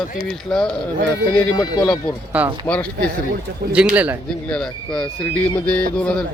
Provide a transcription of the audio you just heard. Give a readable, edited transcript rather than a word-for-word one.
23ला कनेरी मठ कोल्हापूर, महाराष्ट्र केसरी. जिंकलेला आहे. जिंकलेला आहे. शिर्डीमध्ये 2000.